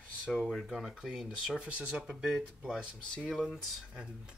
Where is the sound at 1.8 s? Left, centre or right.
Centre.